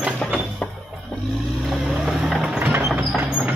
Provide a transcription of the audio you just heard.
(no speech)